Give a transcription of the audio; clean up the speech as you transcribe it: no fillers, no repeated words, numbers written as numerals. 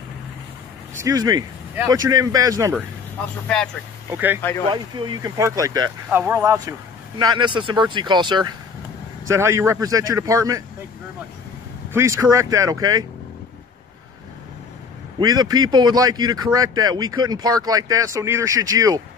Excuse me. Yeah. What's your name and badge number? Officer Patrick. Okay. How you doing? Why do you feel you can park like that? We're allowed to. Not unless it's an emergency call, sir. Is that how you represent your department? Thank you very much. Please correct that, okay? We the people would like you to correct that. We couldn't park like that, so neither should you.